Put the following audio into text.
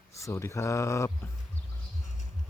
สวัสดีครับ